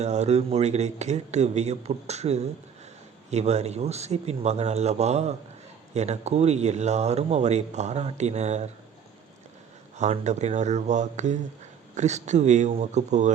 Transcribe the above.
அருள்மொழிகளை கேட்டு வியப்புற்று, இவர் யோசேப்பின் மகன் அல்லவா என கூறி எல்லாரும் அவரை பாராட்டினர். ஆண்டவரின் அருள்வாக்கு. கிறிஸ்துவே உமக்கு புகழ்.